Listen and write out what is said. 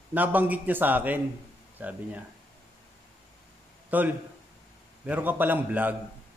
Nabanggit niya sa akin, sabi niya, "Tol, meron ka palang vlog."